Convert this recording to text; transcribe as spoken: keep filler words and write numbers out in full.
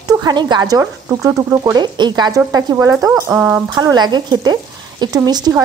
একটুখানি গাজর টুকরো টুকরো করে, এই গাজরটা কি বলতো ভালো লাগে খেতে, একটু মিষ্টি হয়।